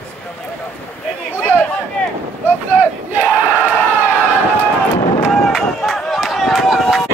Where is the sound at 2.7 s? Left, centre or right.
Right.